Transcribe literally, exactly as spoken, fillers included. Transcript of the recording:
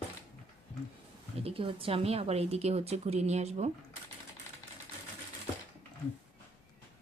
এটিকে হচ্ছে আমি আবার এইদিকে হচ্ছে ঘুরিয়ে নিয়ে আসবো।